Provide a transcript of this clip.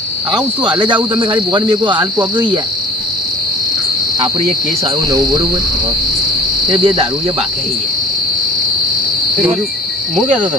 આવું છું, હાલે જ આવું. તમે ખાલી બોર્ડ મેકો, હાલ પોગી યાર. આપણે એક કેસ આવ્યો નવો, બરોબર? એ બે દારૂ બાકી યાર. હું કહેતો હતો.